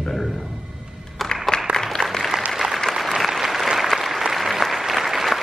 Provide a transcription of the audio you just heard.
Better now.